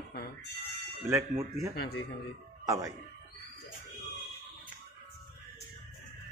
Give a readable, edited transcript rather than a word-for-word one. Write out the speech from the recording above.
हाँ। ब्लैक मूर्ति है। हाँ जी, हाँ जी। अब आइए।